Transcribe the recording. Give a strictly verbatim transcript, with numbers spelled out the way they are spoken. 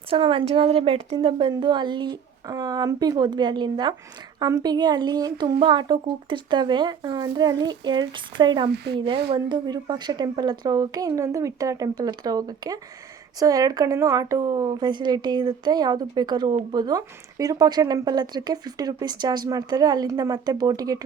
So ನಾವು ಅಂಜನಾದ್ರಿ ಬೆಟ್ಟದಿಂದ ಬಂದು ಅಲ್ಲಿ ಹಂಪಿಗೆ ಹೋದ್ವಿ. ಅಲ್ಲಿಂದ ಹಂಪಿಗೆ ಅಲ್ಲಿ ತುಂಬ ಆಟೋ ಕೂಗ್ತಿರ್ತವೆ. ಅಂದರೆ ಅಲ್ಲಿ ಎರಡು ಸೈಡ್ ಹಂಪಿ ಇದೆ, ಒಂದು ವಿರೂಪಾಕ್ಷ ಟೆಂಪಲ್ ಹತ್ರ ಹೋಗೋಕ್ಕೆ, ಇನ್ನೊಂದು ವಿಠ್ಠಲ ಟೆಂಪಲ್ ಹತ್ರ ಹೋಗೋಕ್ಕೆ. ಸೊ ಎರಡು ಕಡೆಯೂ ಆಟೋ ಫೆಸಿಲಿಟಿ ಇರುತ್ತೆ, ಯಾವುದಕ್ಕೆ ಬೇಕಾದ್ರೂ ಹೋಗ್ಬೋದು. ವಿರೂಪಾಕ್ಷ ಟೆಂಪಲ್ ಹತ್ರಕ್ಕೆ fifty rupees charge ಮಾಡ್ತಾರೆ. ಅಲ್ಲಿಂದ ಮತ್ತೆ ಬೋಟಿಗೆ.